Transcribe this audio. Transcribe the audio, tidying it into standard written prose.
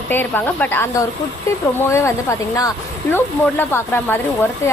இருப்பாங்க. பட் அந்த ஒரு குட்டி ப்ரொமோவே வந்து பார்த்தீங்கன்னா லூப் மோட்ல பார்க்குற மாதிரி ஒருத்தி.